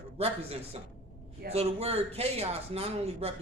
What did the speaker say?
Represents something. Yeah. So the word chaos not only represents